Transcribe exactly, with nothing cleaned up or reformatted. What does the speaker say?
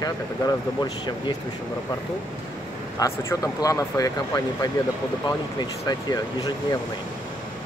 Это гораздо больше, чем в действующем аэропорту. А с учетом планов авиакомпании «Победа» по дополнительной частоте ежедневной.